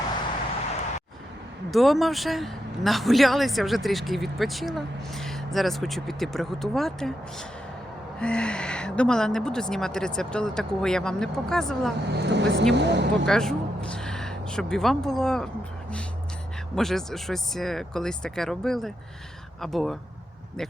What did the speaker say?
Дома вже нагулялися, вже трішки відпочила. Зараз хочу піти приготувати. Думала, не буду знімати рецепт, але такого я вам не показувала. Тому зніму, покажу, щоб і вам було, може, щось колись таке робили. Або